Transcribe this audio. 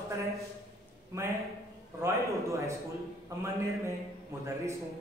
है। मैं royal Urdu high school Amalner में मुदर्रिस हूँ।